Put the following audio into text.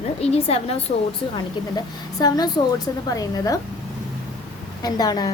ഇനി seven of swords കാണിക്കുന്നുണ്ട്. Seven of swords എന്ന് പറയുന്നത് എന്താണ്?